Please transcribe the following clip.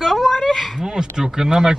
Oare? Nu știu, că n-am mai.